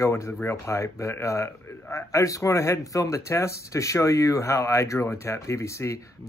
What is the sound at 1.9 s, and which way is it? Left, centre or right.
Speech, left.